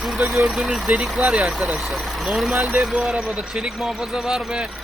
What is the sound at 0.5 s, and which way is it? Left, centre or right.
Speech, centre.